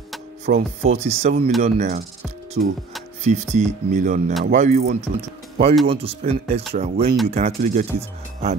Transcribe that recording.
From 47 million naira to 50 million naira. Why we want to spend extra when you can actually get it at